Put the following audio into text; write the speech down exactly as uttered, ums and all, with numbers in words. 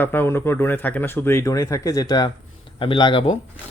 আপনার অন্য কোনো ড্রোনে থাকে না, শুধু এই ড্রোনেই থাকে, যেটা আমি লাগাবো।